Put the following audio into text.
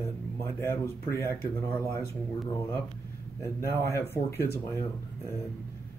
And my dad was pretty active in our lives when we were growing up. And now I have four kids of my own. And